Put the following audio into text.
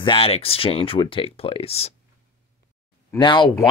That exchange would take place. Now,